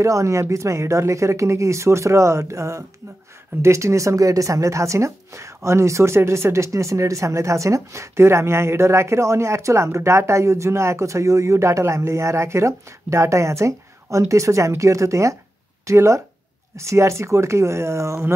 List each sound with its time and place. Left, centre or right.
0.0 s a woman's voice: right